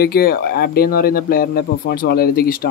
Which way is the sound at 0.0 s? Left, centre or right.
Left.